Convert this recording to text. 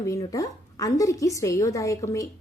వినుట అందరికీ శ్రేయోదాయకమే.